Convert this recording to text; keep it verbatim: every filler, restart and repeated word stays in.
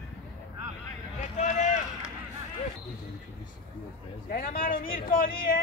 Dai una mano Mirko lì, eh!